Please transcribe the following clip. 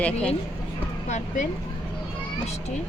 দেখেন। পার্পেল, মিষ্টি।